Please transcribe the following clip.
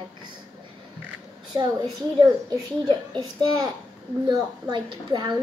Eggs. So if they're not like brown.